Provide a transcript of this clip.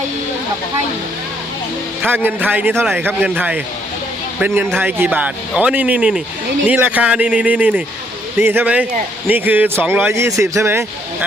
ถ้าเงินไทยนี่เท่าไหร่ครับเงินไทย เป็นเงินไทยกี่บาท อ๋อ นี่นี่นี่นี่นี่ราคานี่นี่นี่นี่นี่นี่ใช่ไหม นี่คือ 220 ใช่ไหม